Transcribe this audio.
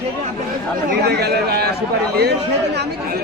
নিজে গেলে সুপারি নিয়ে।